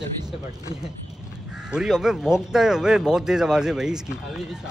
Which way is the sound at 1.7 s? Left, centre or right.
Centre.